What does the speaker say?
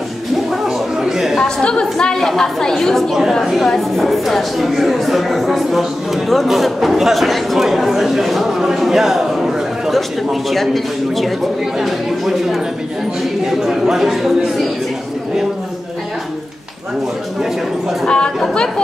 А что вы знали о союзниках СССР? То, что печатали, то, что печатали в печати. А какой